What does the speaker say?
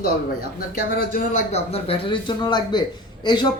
হবে ভাই, আপনার ক্যামেরার জন্য লাগবে, আপনার ব্যাটারির জন্য লাগবে, এইসব।